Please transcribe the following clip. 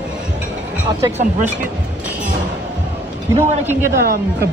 I'll take some brisket. You know where I can get?